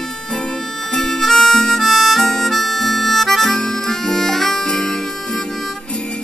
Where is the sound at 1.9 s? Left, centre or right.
Centre.